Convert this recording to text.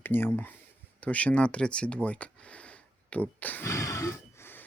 Пневмо. Товщина 32. Тут.